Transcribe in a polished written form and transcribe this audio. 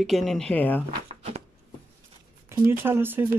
Beginning here. Can you tell us who this